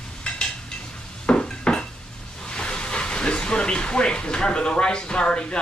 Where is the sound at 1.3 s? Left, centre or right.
Left.